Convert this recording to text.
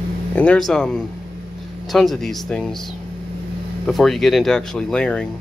And there's tons of these things before you get into actually layering.